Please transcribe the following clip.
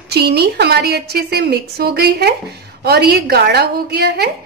चीनी हमारी अच्छे से मिक्स हो गई है और ये गाढ़ा हो गया है।